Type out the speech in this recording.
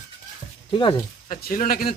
ঠিক আছে? ছিল না কিন্তু।